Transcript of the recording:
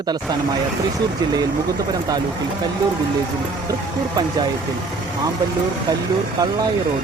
തലസ്ഥാനമായ തൃശൂർ ജില്ലയിൽ മുകുന്ദപുരം താലൂക്കിൽ കല്ലൂർ വില്ലേജിൽ തൃക്കൂർ പഞ്ചായത്തിൽ ആമ്പല്ലൂർ കല്ലൂർ കള്ളായി റോഡിൽ.